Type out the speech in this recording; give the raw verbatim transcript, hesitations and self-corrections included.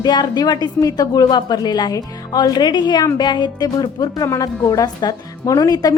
अर्धी वाटीच मी इथं गूळ वापरलेला आहे. ऑलरेडी हे आंबे आहेत ते भरपूर प्रमाणात गोड असतात, म्हणून इथं.